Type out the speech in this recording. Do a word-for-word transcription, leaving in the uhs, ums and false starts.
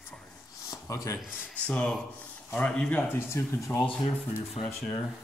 Okay, so, all right, you've got these two controls here for your fresh air.